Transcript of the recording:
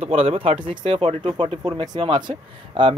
পরা যাবে। 36 থেকে 42, 44 ম্যাক্সিমাম আছে।